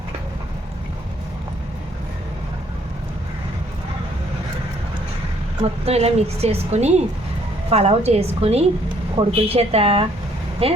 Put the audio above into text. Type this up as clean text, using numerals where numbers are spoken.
మొత్తం ఇలా మిక్స్ చేసుకొని పలావ్ చేసుకొని కొడుకుల చేత.